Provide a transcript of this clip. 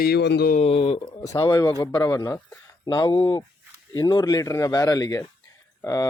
ಈ ಒಂದು ಸಾವಯವ ಗೊಬ್ಬರವನ್ನು ನಾವು 200 ಲೀಟ್ರಿನ ಬ್ಯಾರಲಿಗೆ.